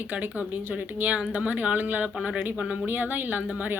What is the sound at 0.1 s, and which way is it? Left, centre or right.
Speech, right.